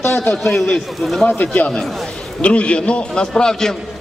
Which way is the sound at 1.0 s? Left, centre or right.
Centre.